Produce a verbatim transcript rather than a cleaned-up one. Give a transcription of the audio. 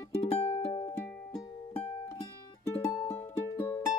(no speech)